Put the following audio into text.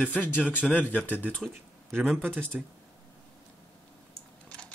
Les flèches directionnelles, il y a peut-être des trucs. J'ai même pas testé.